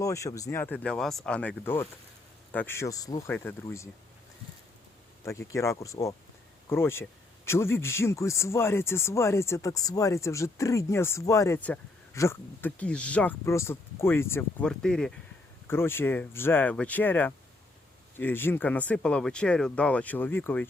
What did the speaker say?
Щоб зняти для вас анекдот. Так що слухайте, друзі. Так, який ракурс? О. Коротше, чоловік з жінкою сваряться, сваряться, так сваряться, вже 3 дня сваряться. Жах, такий жах просто коїться в квартирі. Коротше, вже вечеря. Жінка насипала вечерю, дала чоловікові.